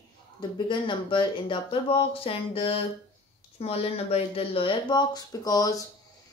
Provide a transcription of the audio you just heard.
The bigger number in the upper box and the smaller number in the lower box, because